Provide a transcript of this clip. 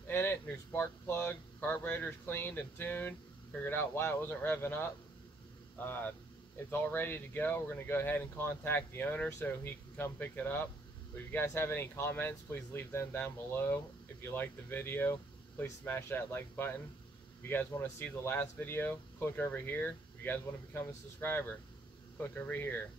in it, new spark plug, carburetors cleaned and tuned, figured out why it wasn't revving up. It's all ready to go. We're going to go ahead and contact the owner so he can come pick it up. But if you guys have any comments, please leave them down below. If you like the video, please smash that like button. If you guys want to see the last video, click over here. If you guys want to become a subscriber, click over here.